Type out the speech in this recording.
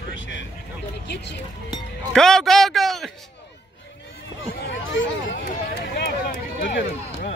Go, go, go! Look at him run.